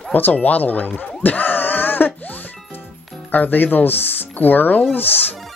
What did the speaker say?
What's a waddlewing? Are they those squirrels?